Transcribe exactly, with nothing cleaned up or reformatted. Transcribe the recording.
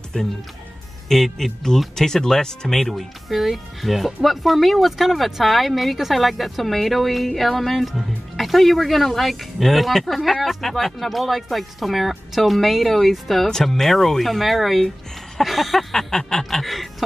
And it, it tasted less tomatoey. Really? Yeah. What for me was kind of a tie, maybe because I like that tomatoey element. Mm-hmm. I thought you were gonna like yeah. the one from Harrah's, because like Nabol likes like tomato tomatoey stuff. Tomatoey. Tomatoey.